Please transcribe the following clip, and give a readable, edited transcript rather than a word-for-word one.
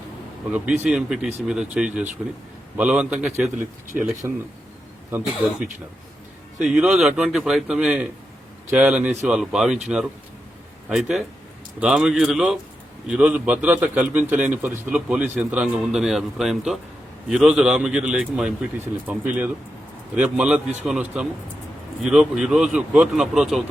ఒక BC MPTC మీద చేయి చేసుకుని బలవంతంగా చేతులు ఎత్తించి ఎలక్షన్ తంతు జరిపించినారు. సో ఈరోజు అటువంటి ప్రయత్నమే చేయాలనేసి వాళ్ళు భావించినారు. అయితే రామగిరిలో ఈరోజు భద్రత కల్పించలేని పరిస్థితిలో పోలీస్ యంత్రాంగం ఉందనే అభిప్రాయంతో ఈరోజు రామగిరి లేక మా ఎంపీటీసీని పంపించలేదు. రేపు మళ్ళా తీసుకొని వస్తాము. ఈరోజు కోర్టును అప్రోచ్ అవుతున్నాం.